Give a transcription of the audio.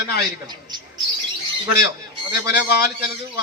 തന്നെ ആയിരിക്കണം. ഇവിടെയോ അതേപോലെ വാല് ചിലത്.